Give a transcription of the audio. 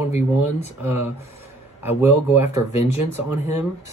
1v1s. I will go after Vengeance on him.